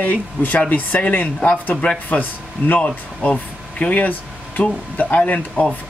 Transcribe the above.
We shall be sailing after breakfast north of Curieuse to the island of